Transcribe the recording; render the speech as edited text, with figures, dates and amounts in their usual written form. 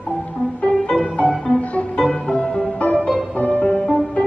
(no speech)